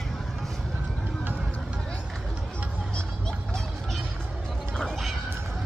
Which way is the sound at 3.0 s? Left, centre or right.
Centre.